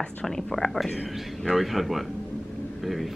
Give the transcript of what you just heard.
24 hours. Dude, yeah, we've had what? Maybe